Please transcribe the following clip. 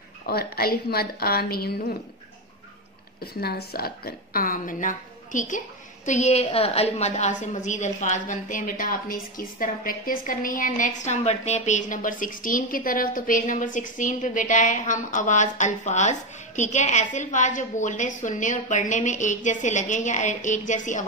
और अलिफ मद आ मीम नून ना साकन आमना, ठीक है। तो ये अलिफ मद आ से मजीद अल्फाज बनते हैं बेटा, आपने इसकी इस तरह प्रैक्टिस करनी है। नेक्स्ट हम बढ़ते हैं पेज नंबर 16 की तरफ। तो पेज नंबर 16 पे बेटा है हम आवाज़ अल्फाज, ठीक है। ऐसे अल्फाज जो बोलने, सुनने और पढ़ने में एक जैसे लगे या एक जैसी।